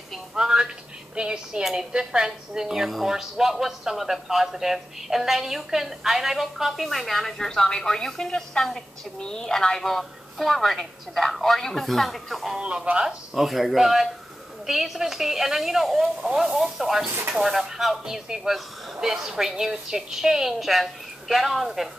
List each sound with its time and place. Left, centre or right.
0.3 s a sound: centre
1.1 s a woman's voice: centre
12.5 s speech: centre
13.3 s a woman's voice: centre